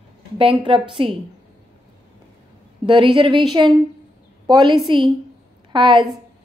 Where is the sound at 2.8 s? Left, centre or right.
Centre.